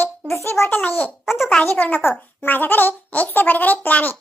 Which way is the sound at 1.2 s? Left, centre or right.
Centre.